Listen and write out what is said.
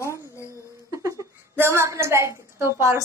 तो मैं अपना बैग तो पारो।